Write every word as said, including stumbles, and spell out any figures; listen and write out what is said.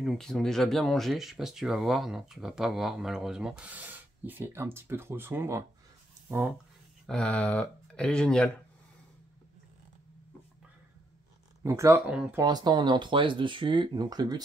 Donc ils ont déjà bien mangé. Je sais pas si tu vas voir. Non, tu vas pas voir malheureusement. Il fait un petit peu trop sombre. Hein. Euh, elle est géniale. Donc là, on, pour l'instant, on est en trois S dessus. Donc le but,